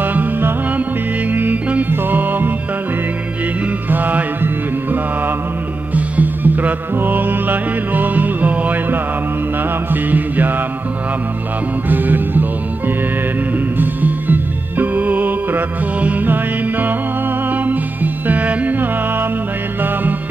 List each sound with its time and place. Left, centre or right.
0.0 s music: right
3.9 s music: right
5.9 s music: right
10.1 s mantra: right
11.9 s music: right
13.7 s music: right